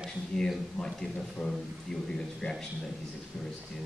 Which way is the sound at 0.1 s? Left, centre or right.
Centre.